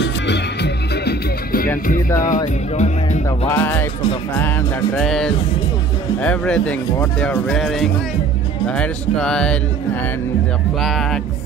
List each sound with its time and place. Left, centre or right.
0.0 s music: left
3.3 s music: centre
4.9 s speech: centre
10.8 s speech: centre